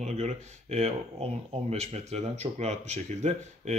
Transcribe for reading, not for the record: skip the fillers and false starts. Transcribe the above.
göre 15 metreden çok rahat bir şekilde.